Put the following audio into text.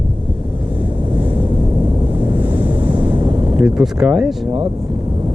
Відпускаєш? Вот.